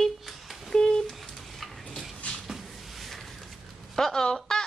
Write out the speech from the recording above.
Beep. Uh-oh.